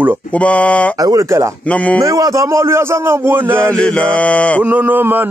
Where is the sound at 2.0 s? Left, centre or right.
Right.